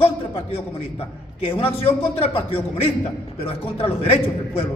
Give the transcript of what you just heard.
Contra el Partido Comunista, que es una acción contra el Partido Comunista, pero es contra los derechos del pueblo.